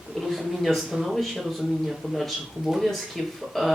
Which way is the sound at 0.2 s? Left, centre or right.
Centre.